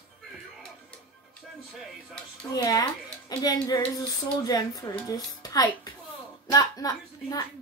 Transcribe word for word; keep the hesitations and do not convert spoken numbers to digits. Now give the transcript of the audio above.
Yeah, and then there's a soul gem for this type. Not, not, not.